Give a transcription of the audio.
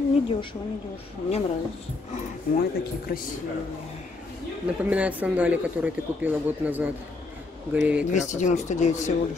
Не дешево, не дешево. Мне нравится. Ой, какие красивые. Напоминает сандали, которые ты купила год назад в галерее 299 всего лишь.